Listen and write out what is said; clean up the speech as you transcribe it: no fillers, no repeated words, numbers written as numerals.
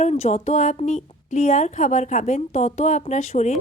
কারণ যত আপনি ক্লিয়ার খাবার খাবেন তত আপনার শরীর।